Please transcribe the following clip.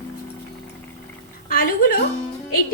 আলুগুলো এই।